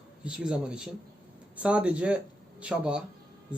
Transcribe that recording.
Hiçbir zaman için. Sadece çaba,